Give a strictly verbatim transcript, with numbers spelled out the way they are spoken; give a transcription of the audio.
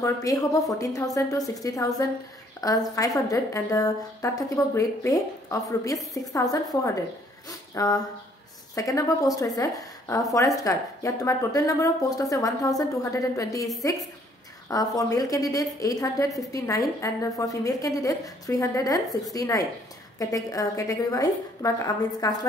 Pay হ'ব fourteen thousand to sixty thousand five hundred and তাত থাকিব grade pay of rupees six thousand four hundred. Second number post হৈছে forest guard. ইয়াত তোমাৰ total number of post আছে one thousand two hundred and twenty six. For male candidates eight hundred fifty nine and for female candidate three hundred and sixty nine. Category wise তোমাৰ means caste.